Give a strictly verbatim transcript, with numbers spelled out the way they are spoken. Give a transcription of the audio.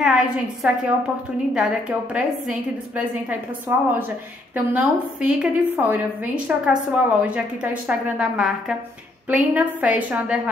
Reais, gente. Isso aqui é uma oportunidade, aqui é o presente dos presentes aí pra sua loja. Então não fica de fora, vem estocar sua loja. Aqui tá o Instagram da marca, Plena Fashion.